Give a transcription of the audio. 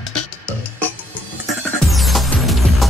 (no speech)